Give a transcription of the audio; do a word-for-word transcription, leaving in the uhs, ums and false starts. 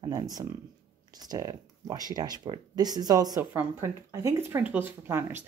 And then some, just a washi dashboard. This is also from print, I think it's Printables for Planners.